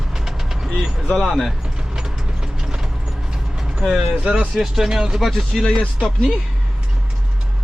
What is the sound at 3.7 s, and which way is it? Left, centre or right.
Speech, centre.